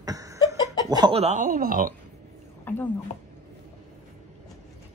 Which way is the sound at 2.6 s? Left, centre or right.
Centre.